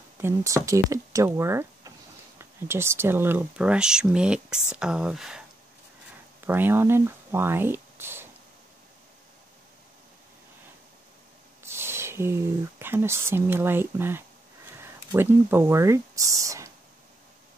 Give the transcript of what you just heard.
Then to do the door, I just did a little brush mix of brown and white to kind of simulate my wooden boards.